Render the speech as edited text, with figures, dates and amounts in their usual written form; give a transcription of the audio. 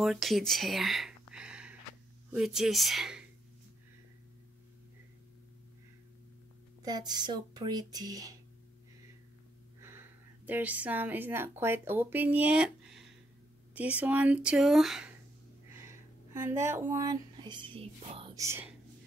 Orchids here, which is, that's so pretty. There's some, it's not quite open yet. This one too, and that one, I see bugs.